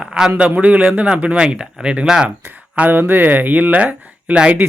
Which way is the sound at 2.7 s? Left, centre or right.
Right.